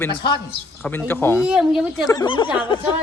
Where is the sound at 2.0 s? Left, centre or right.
Centre.